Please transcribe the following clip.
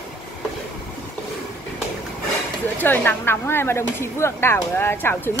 Giữa trời nắng nóng này mà đồng chí Vượng đảo chảo trứng.